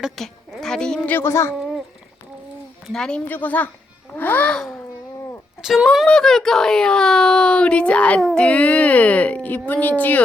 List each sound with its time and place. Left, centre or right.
0.0 s a sound: centre
0.6 s a woman's voice: centre
1.2 s speech: left
2.8 s speech: centre
3.2 s speech: left
5.6 s speech: centre